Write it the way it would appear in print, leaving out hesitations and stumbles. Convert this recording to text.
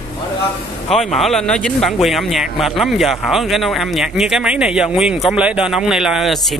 Thôi mở lên nó dính bản quyền âm nhạc mệt lắm, giờ hở cái nó âm nhạc như cái máy này giờ nguyên công lễ đơn ông này là xịn.